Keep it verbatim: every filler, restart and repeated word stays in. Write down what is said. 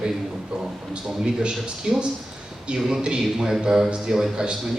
Тренингу по, там, условно, leadership skills, и внутри мы это сделать качественно не.